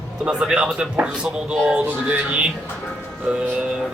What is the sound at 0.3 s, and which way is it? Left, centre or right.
Speech, centre.